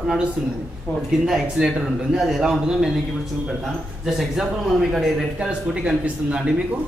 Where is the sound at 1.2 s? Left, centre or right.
Centre.